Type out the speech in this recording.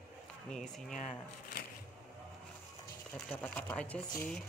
Ini isinya. Dapat apa aja sih?